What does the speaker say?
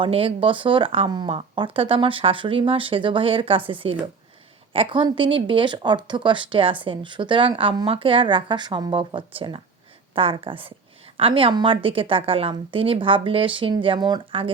অনেক বছর আম্মা অর্থাৎ আমার শাশুড়ি মা সেজো ভাইয়ের কাছে ছিল। এখন তিনি বেশ অর্থকষ্টে আছেন, সুতরাং আম্মাকে আর রাখা সম্ভব হচ্ছে না তার কাছে। আমি আম্মার দিকে তাকালাম। তিনি ভাবলেশহীন যেমন আগে।